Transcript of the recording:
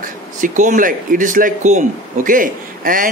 See, comb like, it is like comb, okay? And